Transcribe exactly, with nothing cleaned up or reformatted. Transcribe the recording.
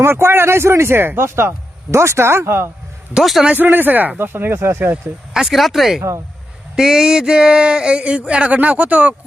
তোমার কয়টা নাই শুনে নিছে? দশটা। দশটা? হ্যাঁ। দশটা নাই শুনে নিছে গা? দশটা নিয়ে গেছে আজকে আসছে। আজকে রাত্রে? হ্যাঁ। তে এই যে এই- এই এটা না কত?